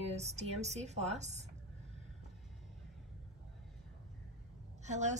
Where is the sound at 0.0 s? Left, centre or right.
Right.